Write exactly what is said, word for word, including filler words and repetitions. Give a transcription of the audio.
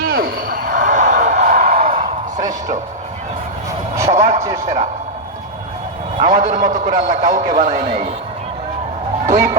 শ্রেষ্ঠ, সবার চেয়ে সেরা। আমাদের মতো করে আল্লাহ কাউকে বানায় নাই। দুই।